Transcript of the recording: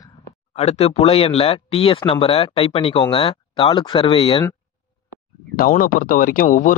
அடுத்து புல எண்ணில் டிஎஸ் நம்பரை டைப் பண்ணிக்கோங்க. தாலுக் சர்வே எண். டவுனை பொறுத்த வரைக்கும் ஒவ்வொரு